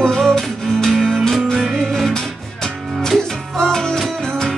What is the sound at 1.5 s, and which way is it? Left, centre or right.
Music, centre.